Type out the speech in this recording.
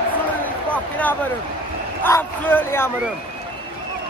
Absolutely fucking hammered them. Absolutely hammered them.